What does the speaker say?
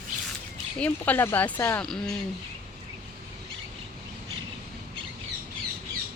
Ayan po kalabasa.